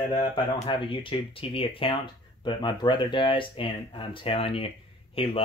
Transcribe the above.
Set up. I don't have a YouTube TV account, but my brother does, and I'm telling you, he loves.